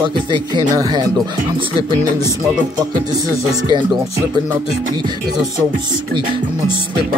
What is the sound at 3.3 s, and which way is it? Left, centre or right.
Speech, centre.